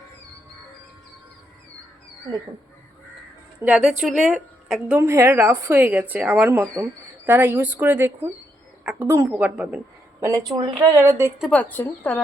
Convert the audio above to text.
দেখুন, যাদের চুলে একদম হেয়ার রাফ হয়ে গেছে আমার মতন, তারা ইউজ করে দেখুন, একদম উপকার পাবেন। মানে চুলটা যারা দেখতে পাচ্ছেন তারা।